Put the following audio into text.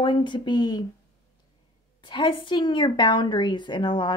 Going to be testing your boundaries in a lot